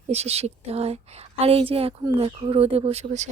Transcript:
এসে শিখতে হয়। আর এই যে এখন দেখো রোদে বসে বসে।